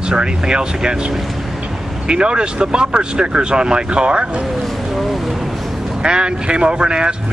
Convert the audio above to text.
Or anything else against me. He noticed the bumper stickers on my car and came over and asked me.